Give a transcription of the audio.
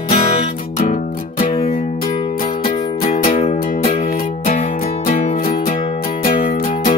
(no speech)